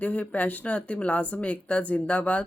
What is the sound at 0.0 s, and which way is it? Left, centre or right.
A woman's voice, left.